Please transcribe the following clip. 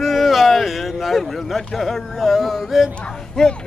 And I will not go roving. With